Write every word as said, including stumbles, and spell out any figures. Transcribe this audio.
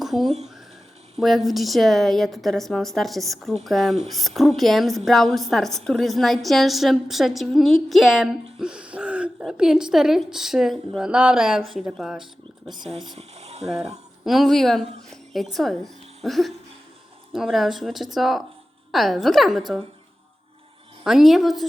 Bo jak widzicie, ja tu teraz mam starcie z Krukiem, z Krukiem z Brawl Stars, który jest najcięższym przeciwnikiem. pięć, cztery, trzy, dwa. Dobra, ja już idę paść. To bez sensu. Cholera. No mówiłem. Ej, co jest? Dobra, już wiecie co? Ale wygramy to. A nie, bo coś.